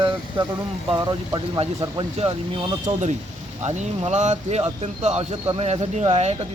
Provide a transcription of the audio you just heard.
त्याकडून बाबारावजी पाटील, माजी सरपंच, आणि मी मनोज चौधरी. आणि मला ते अत्यंत आवश्यक करणं यासाठी आहे का.